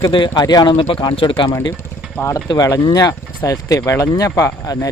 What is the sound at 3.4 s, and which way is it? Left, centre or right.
Speech, left.